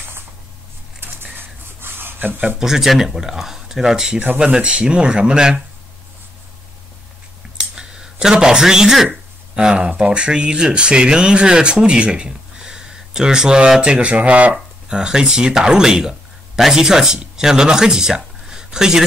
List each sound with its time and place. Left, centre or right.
1.0 s a sound: right
2.6 s speech: centre
7.7 s speech: centre
14.9 s speech: centre